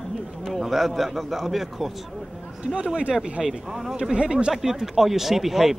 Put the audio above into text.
Now that'll be a cut. Do you know the way they're behaving? They're behaving exactly like the RUC behaved.